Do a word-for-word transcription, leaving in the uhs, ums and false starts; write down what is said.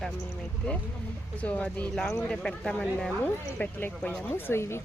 మేమైతే. సో అది long video పెడతామన్నాము, పెట్టలేకపోయాము. So ఇవి.